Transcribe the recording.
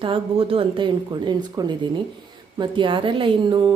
ಆಗಬಹುದು ಅಂತ ಎಣಿಸ್ಕೊಂಡಿದ್ದೀನಿ. ಮತ್ತು ಯಾರೆಲ್ಲ ಇನ್ನೂ